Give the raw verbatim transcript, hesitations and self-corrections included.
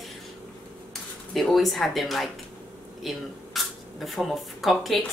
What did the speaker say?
They always had them like in the form of cupcakes.